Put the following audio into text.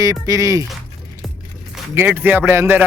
પીરી ગેટથી આપણે અંદર.